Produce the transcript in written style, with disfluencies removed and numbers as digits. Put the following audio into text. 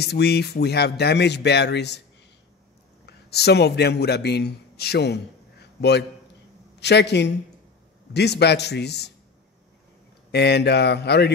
If we have damaged batteries, some of them would have been shown. But checking these batteries, and I already